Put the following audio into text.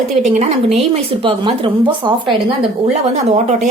அழுத்தி விட்டீங்கன்னா நமக்கு நெய் மைசூர் பாகு மாதிரி ரொம்ப சாஃப்ட் ஆயிடுங்க. அந்த உள்ள வந்து அந்த ஓட்டோட்டையா.